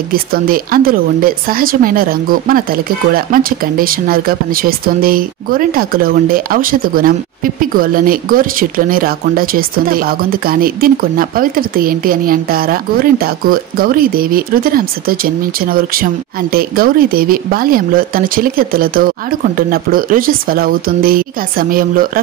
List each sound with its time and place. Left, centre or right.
0.1 s speech: right